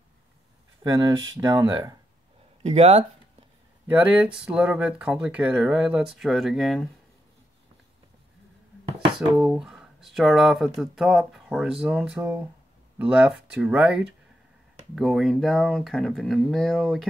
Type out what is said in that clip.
Finish down there. You got it? It's a little bit complicated, right? Let's try it again. So start off at the top, horizontal, left to right, going down, kind of in the middle.